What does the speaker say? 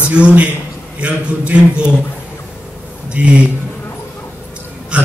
E al contempo di